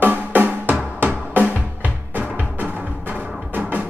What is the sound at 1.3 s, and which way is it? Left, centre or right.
Music, right.